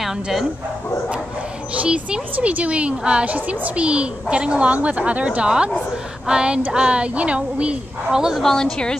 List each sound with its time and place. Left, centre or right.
0.0 s speech: centre
1.7 s a woman's voice: right
6.2 s female singing: centre
6.7 s a woman's voice: right
8.1 s female singing: centre
8.4 s a woman's voice: centre